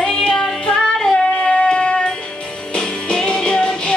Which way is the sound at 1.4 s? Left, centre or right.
Left.